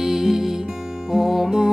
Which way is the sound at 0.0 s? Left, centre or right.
Centre.